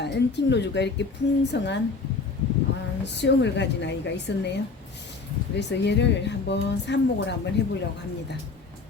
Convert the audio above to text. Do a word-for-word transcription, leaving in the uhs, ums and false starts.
앤틱 로즈가 이렇게 풍성한 어, 수형을 가진 아이가 있었네요. 그래서 얘를 한번 삽목을 한번 해보려고 합니다.